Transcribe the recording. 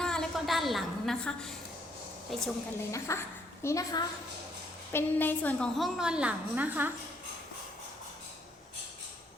น้าและก็ด้านหลังนะคะ ไปชมกันเลยนะคะ นี่นะคะ เป็นในส่วนของห้องนอนหลังนะคะ